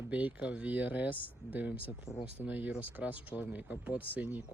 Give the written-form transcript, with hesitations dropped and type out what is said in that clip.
Бейка VRS. Дивимося просто на її розкрас, чорний капот, синій.